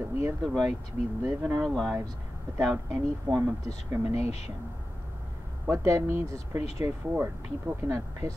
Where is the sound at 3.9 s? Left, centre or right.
Right.